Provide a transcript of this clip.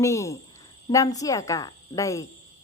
นี่น้ำเชียกะได้